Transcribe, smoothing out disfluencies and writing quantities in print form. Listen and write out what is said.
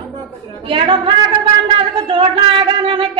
ಎಡಭಾಗ ಬಂದ ಅದಕ್ಕೆ ಜೋಡ್ನ ಆಗ ನನಗೆ.